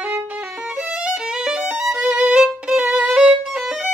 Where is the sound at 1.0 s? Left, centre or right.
Centre.